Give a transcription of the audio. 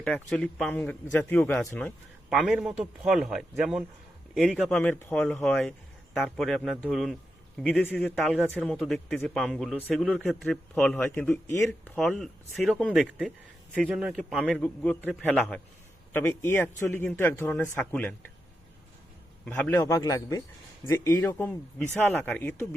এটা অ্যাকচুয়ালি পাম জাতীয় গাছ নয়, পামের মতো ফল হয়, যেমন এরিকা পামের ফল হয়, তারপরে আপনার ধরুন বিদেশি যে তাল গাছের মতো দেখতে যে পামগুলো, সেগুলোর ক্ষেত্রে ফল হয়, কিন্তু এর ফল সেরকম দেখতে, সেই জন্য একে পামের গোত্রে ফেলা হয়। তবে এ অ্যাকচুয়ালি কিন্তু এক ধরনের সাকুলেন্ট। ভাবলে অবাক লাগবে যে এই রকম বিশাল আকার, এ তো।